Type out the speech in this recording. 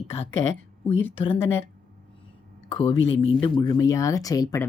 காக்க உயிர் துறந்தனர். கோவிலை மீண்டும் முழுமையாக செயல்பட.